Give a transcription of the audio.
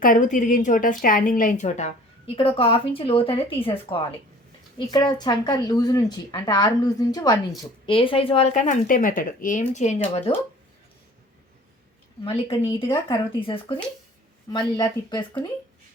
కరువు తిరిగిన చోట, స్టాండింగ్ లైన్ చోట ఇక్కడ ఒక హాఫ్ ఇంచు లోతు అనేది తీసేసుకోవాలి. ఇక్కడ చంక లూజ్ నుంచి, అంటే ఆర్మ్ లూజ్ నుంచి 1 ఇంచు. ఏ సైజు వాళ్ళకైనా అంతే మెథడ్, ఏం చేంజ్ అవ్వదు. మళ్ళీ ఇక్కడ నీట్గా కరువు తీసేసుకుని మళ్ళీ ఇలా తిప్పేసుకుని.